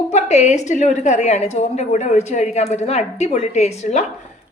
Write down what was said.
Super ടേസ്റ്റുള്ള ഒരു കറിയാണ്. ചോറിന്റെ കൂടെ ഒഴിച്ച് കഴിക്കാൻ പറ്റുന്ന അടിപൊളി ടേസ്റ്റുള്ള